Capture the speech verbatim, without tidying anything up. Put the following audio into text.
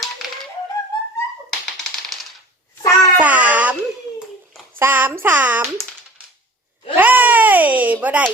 สาม สามสาม เฮ้ยบ่ได้.